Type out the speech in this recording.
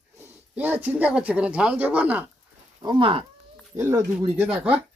এ চিন্তা করছে কেন, ঝাল দেবো না। ও মা, এ লদুগুড়িকে দেখো।